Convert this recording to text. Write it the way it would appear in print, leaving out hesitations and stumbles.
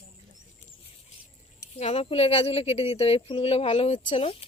গাঁদা ফুলের গাছগুলো কেটে দিতে হবে, এই ফুলগুলো ভালো হচ্ছে না।